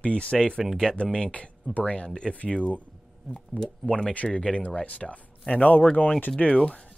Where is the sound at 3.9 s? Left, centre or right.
Left.